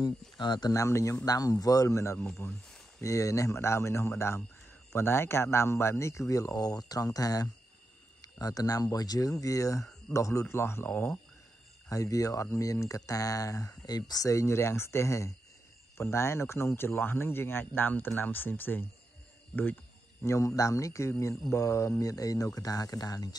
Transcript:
ដំណាំដែលខ្ញុំដាំវិលមែនអត់បងប្អូន? វានេះមួយដើមឯនោះមួយដើម ប៉ុន្តែការដាំបែបនេះគឺវាល្អត្រង់ថាដំណាំរបស់យើងវាដុះលូតលាស់ល្អ ហើយវាអត់មានកត្តាអីផ្សេងរាំងស្ទះទេ។ ប៉ុន្តែនៅក្នុងចន្លោះហ្នឹងយើងអាចដាំដំណាំផ្សេងផ្សេង ដូចខ្ញុំដាំនេះគឺមានប័រមានអីនៅកណ្ដាលកណ្ដាលនេះ។